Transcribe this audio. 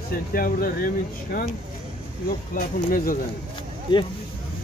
Сентябрда ремень шикан, ё клапан мезаданд.